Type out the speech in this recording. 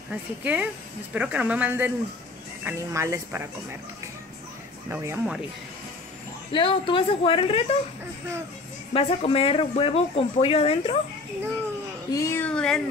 Así que espero que no me manden animales para comer, porque me voy a morir. Leo, ¿tú vas a jugar el reto? Ajá. ¿Vas a comer huevo con pollo adentro? No. Ew, that's